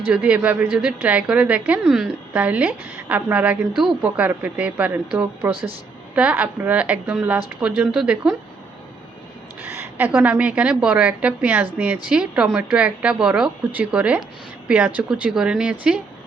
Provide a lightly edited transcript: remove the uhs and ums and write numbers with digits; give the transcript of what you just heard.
যদি এভাবে যদি ট্রাই করে দেখেন তাহলে আপনারা কিন্তু উপকার পেতে পারেন। তো প্রসেসটা আপনারা একদম লাস্ট পর্যন্ত দেখুন। এখন আমি এখানে বড় একটা পেঁয়াজ নিয়েছি, টমেটো একটা বড় কুচি করে, পেঁয়াজও কুচি করে নিয়েছি।